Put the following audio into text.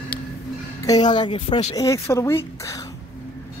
Okay, y'all gotta get fresh eggs for the week.